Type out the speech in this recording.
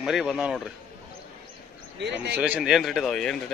ಮರಿ ಬಂದಾವ ನೋಡ್ರಿ. ನಮ್ಮ ಸುರೇಶಿಂದ ಏನು ರೇಟ್ ಇದಾವೆ, ಏನು ರೇಟ್?